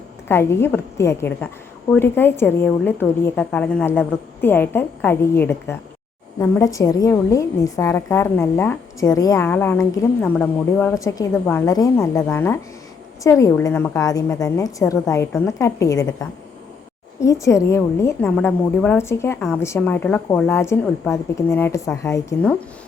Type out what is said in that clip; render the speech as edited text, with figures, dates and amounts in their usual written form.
കഴുകി വൃത്തിയാക്കിയെടുക്കുക. ഒരു കൈ ചെറിയ ഉള്ളി തൊലിയൊക്കെ കളഞ്ഞ് നല്ല വൃത്തിയായിട്ട് കഴുകിയെടുക്കുക. നമ്മുടെ ചെറിയ ഉള്ളി നിസ്സാരക്കാരനല്ല, ചെറിയ ആളാണെങ്കിലും നമ്മുടെ മുടി വളർച്ചയ്ക്ക് ഇത് വളരെ നല്ലതാണ്. ചെറിയ ഉള്ളി നമുക്ക് ആദ്യമേ തന്നെ ചെറുതായിട്ടൊന്ന് കട്ട് ചെയ്തെടുക്കാം. ഈ ചെറിയ ഉള്ളി നമ്മുടെ മുടി വളർച്ചയ്ക്ക് ആവശ്യമായിട്ടുള്ള കൊളാജൻ ഉൽപ്പാദിപ്പിക്കുന്നതിനായിട്ട് സഹായിക്കുന്നു.